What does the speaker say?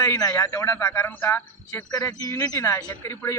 नाही या तेवढाच, कारण का शेतकऱ्याची युनिटी नाही, शेतकरी पुढे.